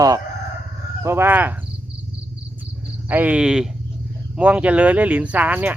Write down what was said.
อก เพราะว่า ไอ้ ม่วงเจริญและหลินซานเนี่ย